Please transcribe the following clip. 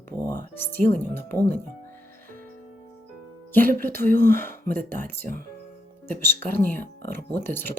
По зціленню, наповненню. Я люблю твою медитацію. В тебе шикарні роботи з.